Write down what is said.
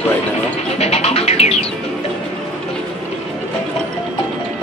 Right now.